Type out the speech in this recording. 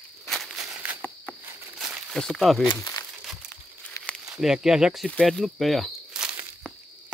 Essa tá verde. Olha, aqui a jaca se perde no pé, ó.